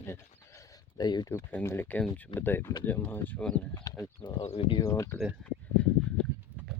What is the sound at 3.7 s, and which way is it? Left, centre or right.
Speech, left.